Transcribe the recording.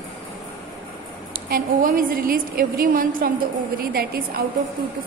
An ovum is released every month from the ovary, that is out of 2 to